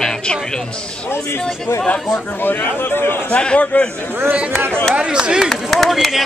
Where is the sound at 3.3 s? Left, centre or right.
Left.